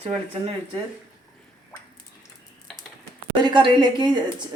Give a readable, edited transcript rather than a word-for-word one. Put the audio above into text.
വെളിച്ചെണ്ണ ഒഴിച്ച് ഒരു കറിയിലേക്ക്.